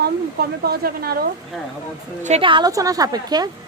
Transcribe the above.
কমে পাওয়া যাবে না আরো? হ্যাঁ, অবশ্যই। সেটা আলোচনা সাপেক্ষে।